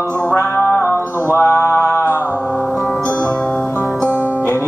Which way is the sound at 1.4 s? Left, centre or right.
Left.